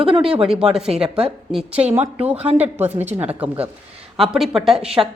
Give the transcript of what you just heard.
முருகனுடைய வழிபாடு செய்கிறப்ப நிச்சயமாக 200% நடக்குங்க. அப்படிப்பட்ட சக்தி.